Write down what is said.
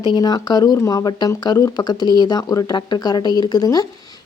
பார்த்தீங்கன்னா கரூர் மாவட்டம், கரூர் பக்கத்துலேயே தான் ஒரு டிராக்டர் காரட்டை இருக்குதுங்க.